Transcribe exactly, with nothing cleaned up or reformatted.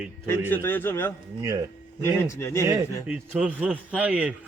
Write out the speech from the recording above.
Chętnie to jedzą, ja? Nie. Nie chętnie, nie chętnie. I to zostaje.